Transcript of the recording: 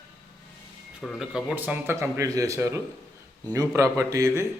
చూడండి, కబోర్డ్స్ అంతా కంప్లీట్ చేశారు. న్యూ ప్రాపర్టీ ఇది.